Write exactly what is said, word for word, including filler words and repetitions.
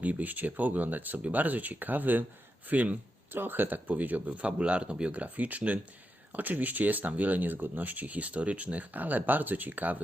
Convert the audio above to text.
Moglibyście pooglądać sobie bardzo ciekawy film, trochę tak powiedziałbym fabularno-biograficzny. Oczywiście jest tam wiele niezgodności historycznych, ale bardzo ciekawy.